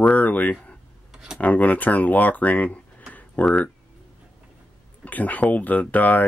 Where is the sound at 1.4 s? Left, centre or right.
Left.